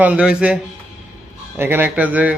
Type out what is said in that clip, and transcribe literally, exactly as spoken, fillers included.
সন্দেহ হয়েছে। এখানে একটা যে।